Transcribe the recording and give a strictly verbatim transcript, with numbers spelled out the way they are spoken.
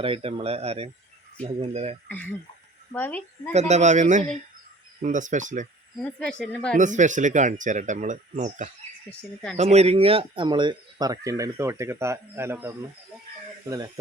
ആയിട്ട് നമ്മളെ ആരെയും നോക്കുന്നില്ലേ? ഭാവി. ഇപ്പൊ എന്താ ഭാവി ഇന്ന്? എന്താ സ്പെഷ്യല്? ഇന്ന് സ്പെഷ്യലിന്. ഇന്ന് സ്പെഷ്യല് കാണിച്ചു തരട്ടെ, നമ്മള് നോക്കാം. സ്പെഷ്യൽ. അപ്പൊ മുരിങ്ങ നമ്മള് പറിക്കണ്ട, അതിന് തോട്ടൊക്കെ അലൊക്കെ ഒന്ന് അതല്ലേ.